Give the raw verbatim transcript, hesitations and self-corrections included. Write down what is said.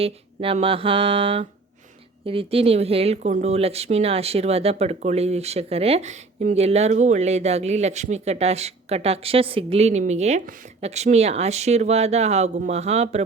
ನಮಃ. ಈ ರೀತಿ ನೀವು ಹೇಳಿಕೊಂಡು ಲಕ್ಷ್ಮೀನ ಆಶೀರ್ವಾದ ಪಡ್ಕೊಳ್ಳಿ ವೀಕ್ಷಕರೇ. ನಿಮಗೆಲ್ಲರಿಗೂ ಒಳ್ಳೆಯದಾಗಲಿ, ಲಕ್ಷ್ಮೀ ಕಟಾಶ್ ಕಟಾಕ್ಷ ಸಿಗಲಿ ನಿಮಗೆ, ಲಕ್ಷ್ಮಿಯ ಆಶೀರ್ವಾದ ಹಾಗೂ ಮಹಾಪ್ರಭು.